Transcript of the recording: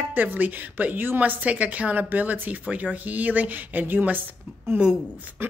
But you must take accountability for your healing and you must move.